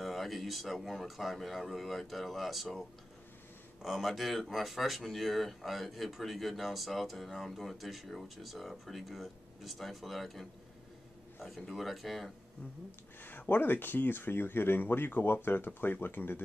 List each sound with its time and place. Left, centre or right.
0.0 s speech: centre
3.8 s speech: centre
13.2 s speech: left